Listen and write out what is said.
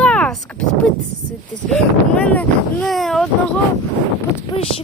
Ласка, підписуйтесь. У мене не одного.